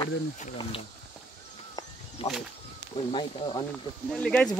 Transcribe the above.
Guys.